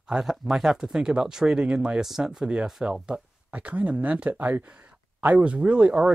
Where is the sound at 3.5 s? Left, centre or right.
Right.